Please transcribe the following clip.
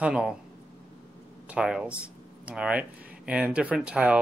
Tunnel tiles. All right, and different tile.